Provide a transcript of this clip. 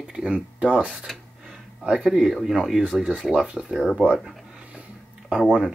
In dust. I could, you know, easily just left it there, but I wanted